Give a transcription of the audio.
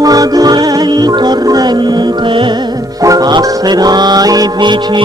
Del torrente passerai vicino.